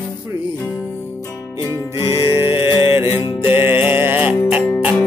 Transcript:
Free indeed, indeed.